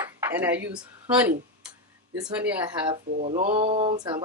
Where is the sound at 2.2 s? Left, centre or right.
Centre.